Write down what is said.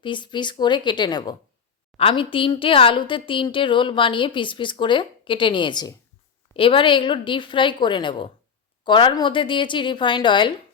Piece piece করে কেটে নেব। আমি তিনটে আলুতে তিনটে রোল বানিয়ে পিস পিস করে কেটে নিয়েছি। এবারে এগুলো ডিপ ফ্রাই করে নেব। কড়ার মধ্যে দিয়েছি রিফাইন্ড অয়েল।